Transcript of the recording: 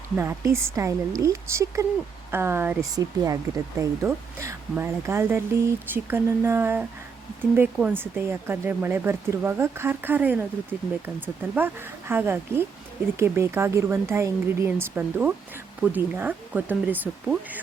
ನಾಟಿ ಸ್ಟೈಲಲ್ಲಿ chicken recipe ಆಗಿರುತ್ತೆ ಇದು. ಮಳೆಗಾಲದಲ್ಲಿ ಚಿಕನನ್ನು ತಿನ್ನಬೇಕು ಅನಿಸುತ್ತೆ, ಯಾಕಂದರೆ ಮಳೆ ಬರ್ತಿರುವಾಗ ಖಾರ ಖಾರ ಏನಾದರೂ ತಿನ್ನಬೇಕು ಅನ್ಸುತ್ತಲ್ವ. ಹಾಗಾಗಿ ಇದಕ್ಕೆ ಬೇಕಾಗಿರುವಂಥ ಇಂಗ್ರೀಡಿಯೆಂಟ್ಸ್ ಬಂದು ಪುದೀನ, ಕೊತ್ತಂಬರಿ ಸೊಪ್ಪು.